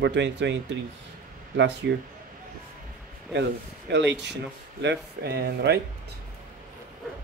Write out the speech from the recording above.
2023, last year. LH, no? Left and right.